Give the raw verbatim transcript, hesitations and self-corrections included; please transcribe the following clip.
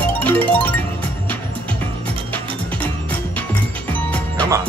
Come on.